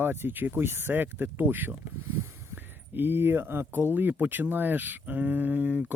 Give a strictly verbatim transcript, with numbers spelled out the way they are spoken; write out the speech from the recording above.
Чи якоїсь секти тощо. І е, коли починаєш, е,